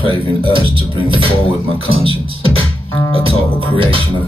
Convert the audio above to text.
Craving urge to bring forward my conscience. A total creation of.